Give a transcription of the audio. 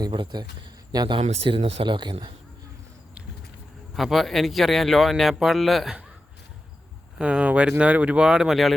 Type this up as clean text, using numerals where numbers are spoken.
ഇവിടുത്തെ ഞാൻ താമസിച്ചിരുന്ന സ്ഥലമൊക്കെയെന്ന്. അപ്പോൾ എനിക്കറിയാം നേപ്പാളിൽ വരുന്നവർ ഒരുപാട് മലയാളികൾ.